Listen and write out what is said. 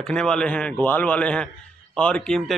रखने वाले हैं, ग्वाल वाले हैं और कीमतें।